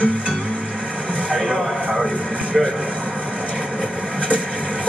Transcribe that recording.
How you doing? How are you? Good.